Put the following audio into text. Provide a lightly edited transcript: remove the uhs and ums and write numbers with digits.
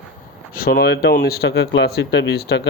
সোনালিটা 19 টাকা, ক্লাসিকটা 20 টাকা।